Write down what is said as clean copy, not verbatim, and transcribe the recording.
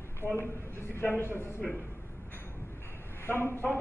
On this examination assessment. Some